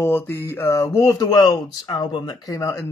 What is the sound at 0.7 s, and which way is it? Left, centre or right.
Speech, left.